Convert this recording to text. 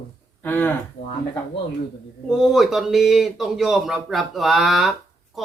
อ่า ว่าไม่ต้องว่างเลยตอนนี้ โอ้ยตอนนี้ต้องยอมรับว่า